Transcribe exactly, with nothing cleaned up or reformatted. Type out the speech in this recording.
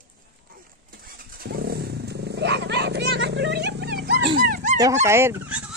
Te vas a caer.